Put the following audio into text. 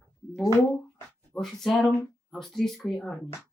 Був офіцером австрійської армії.